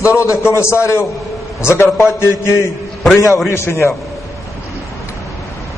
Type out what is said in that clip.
Народних комісарів Закарпаття, який прийняв рішення.